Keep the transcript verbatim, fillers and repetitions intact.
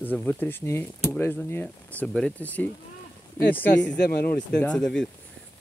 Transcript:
За вътрешни увреждания, съберете си и си Е, така си взема едно листенце да. да видя.